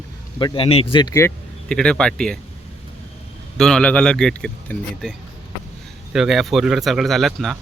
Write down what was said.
But आणि exit gate तिकडे पाठी आहे. दोन अलग अलग गेट केले त्यांनी इथे. ते बघा, या फोर व्हीलर सगळं झाल्यात ना.